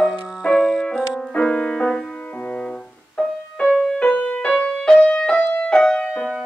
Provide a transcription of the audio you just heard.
(no speech)